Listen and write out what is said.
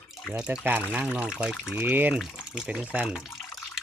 เหลือแต่ก้างนางน้องคอยกิน มันเป็นจั่งซั้น